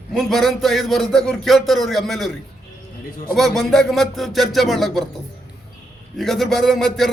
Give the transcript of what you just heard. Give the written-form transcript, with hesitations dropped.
ಮುಂದೆ ಬರಂತ 5 ವರ್ಷದಾಗ ಅವ್ರು ಕೇಳ್ತಾರೆ ಅವ್ರಿಗೆ, MLA ಅವ್ರಿಗೆ. ಅವಾಗ ಬಂದಾಗ ಮತ್ತೆ ಚರ್ಚೆ ಮಾಡ್ಲಕ್ಕೆ ಬರ್ತದೆ. ಈಗ ಅದ್ರ ಬಾರದಾಗ ಮತ್ತೆ.